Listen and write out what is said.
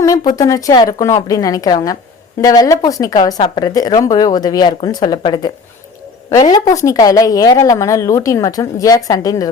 புத்துணர்ச்சியா இருக்கணும் அப்படின்னு நினைக்கிறவங்க இந்த வெள்ளை பூசணிக்காவை சாப்பிட்றது ரொம்பவே உதவியா இருக்கும்னு சொல்லப்படுது. வெள்ளை பூசணிக்காயில ஏராளமான லூட்டின் மற்றும் ஜியாக்சாண்டின்.